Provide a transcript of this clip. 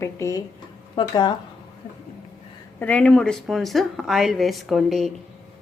పెట్టి ఒక 2-3 spoons oil వేసుకోండి.